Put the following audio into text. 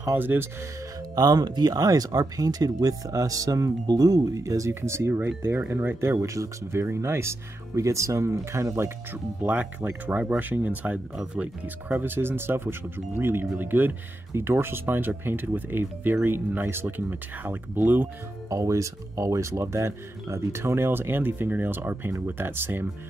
Positives. The eyes are painted with some blue, as you can see right there and right there, which looks very nice. We get some kind of like black, like dry brushing inside of like these crevices and stuff, which looks really, really good. The dorsal spines are painted with a very nice looking metallic blue. Always, always love that. The toenails and the fingernails are painted with that same